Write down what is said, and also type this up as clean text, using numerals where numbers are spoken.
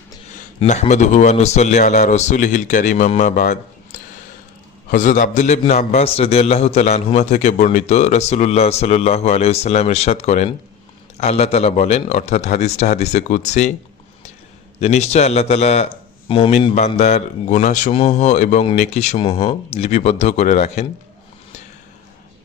নাহমাদুহু ওয়া নুসাল্লি আলা রসুলিহিল কারীম, আম্মা বাদ। হযরত আব্দুল্লাহ ইবনে আব্বাস রাদিয়াল্লাহু তাআলা আনহুমা থেকে বর্ণিত, রাসূলুল্লাহ সাল্লাল্লাহু আলাইহি ওয়াসাল্লাম ইরশাদ করেন, আল্লাহ তাআলা বলেন, অর্থাৎ হাদিসটা হাদিসে কুদসি, যে নিশ্চয় আল্লাহ তাআলা মুমিন বান্দার গুনাহসমূহ এবং নেকিসমূহ লিপিবদ্ধ করে রাখেন।